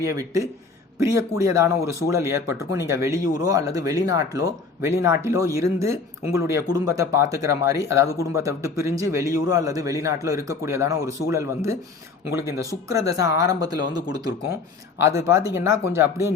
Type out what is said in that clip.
விட்டு பிரியக்கூடியதான ஒரு சூழல் ஏற்பட்டிருக்கும். நீங்கள் வெளியூரோ அல்லது வெளிநாட்டிலோ இருந்து உங்களுடைய குடும்பத்தை பார்த்துக்கிற மாதிரி, அதாவது குடும்பத்தை விட்டு பிரிஞ்சு வெளியூரோ அல்லது வெளிநாட்டிலோ இருக்கக்கூடியதான ஒரு சூழல் வந்து உங்களுக்கு இந்த சுக்கிர தசை ஆரம்பத்தில் வந்து கொடுத்துருக்கும். அது பார்த்தீங்கன்னா கொஞ்சம் அப்படியே